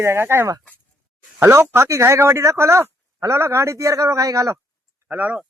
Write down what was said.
કાકા એમાં. હલો કાકી, ગાય ગાવાડી રાખો. Hello hello hello, ગાડી તૈયાર કરો ગાય. હાલો હાલો હાલો.